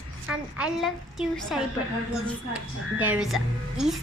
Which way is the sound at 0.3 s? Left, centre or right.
Centre.